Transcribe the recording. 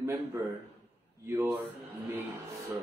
Remember your maid servant.